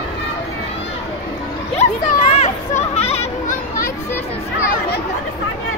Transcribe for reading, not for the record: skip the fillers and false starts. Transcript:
So hi everyone, like, share, subscribe.